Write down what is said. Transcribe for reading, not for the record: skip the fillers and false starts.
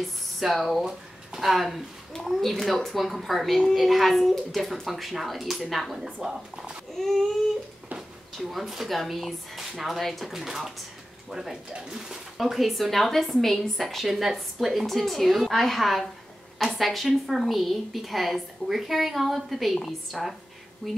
So even though it's one compartment, it has different functionalities in that one as well. She wants the gummies now that I took them out. What have I done? Okay, so now this main section that's split into two, I have a section for me because we're carrying all of the baby stuff. We